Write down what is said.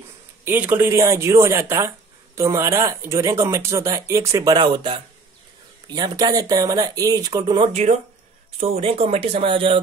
A equal to यहाँ 0 हो जाता तो हमारा जो rank of matrix होता है 1 से बड़ा होता। यहाँ पे क्या जाता है हमारा A equal to not 0, so rank of matrix हमारा हो जाएगा।